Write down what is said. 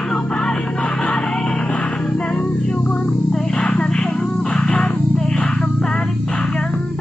Nobody, nobody. 난 좋은데, 난 행복한데 너만 있으면.